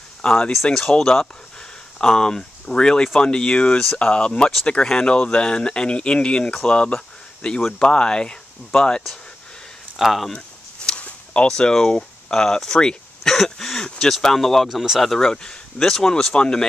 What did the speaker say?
These things hold up. Really fun to use, much thicker handle than any Indian club that you would buy, but also free. Just found the logs on the side of the road. This one was fun to make.